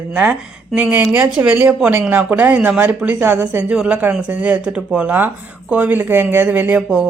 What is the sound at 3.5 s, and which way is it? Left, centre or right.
Speech, centre.